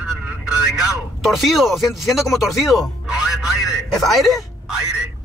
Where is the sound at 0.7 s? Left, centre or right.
Centre.